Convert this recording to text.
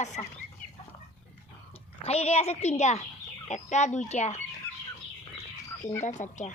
আচ্ছা, খালি রে আছে তিনটা, একটা, দুইটা, তিনটা, চারটা।